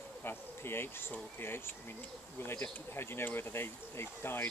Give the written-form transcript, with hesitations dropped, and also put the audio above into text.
pH, soil pH. I mean, will they how do you know whether they've died?